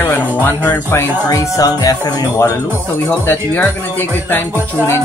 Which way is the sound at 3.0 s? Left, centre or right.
Left.